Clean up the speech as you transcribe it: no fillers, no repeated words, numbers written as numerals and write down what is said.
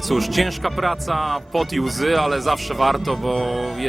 Cóż, ciężka praca, pot i łzy, ale zawsze warto, bo